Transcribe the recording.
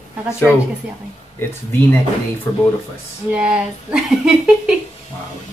Naka-charge kasi ako. It's V-neck day for both of us. Yes. Wow.